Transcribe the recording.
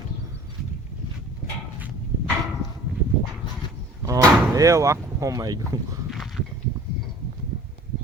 હા, એ આખું હોમાઈ ગયું.